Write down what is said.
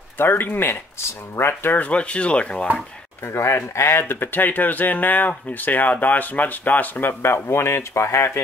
30 minutes, and right there's what she's looking like. I'm going to go ahead and add the potatoes in now. You can see how I diced them. I just diced them up about 1 inch by half